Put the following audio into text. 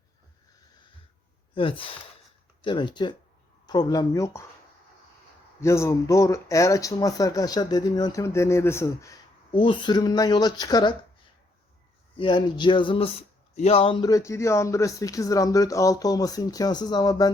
Evet. Demek ki problem yok. Yazılım doğru. Eğer açılmazsa arkadaşlar, dediğim yöntemi deneyebilirsiniz. U sürümünden yola çıkarak, yani cihazımız ya Android 7 ya Android 8'dir. Android 6 olması imkansız ama ben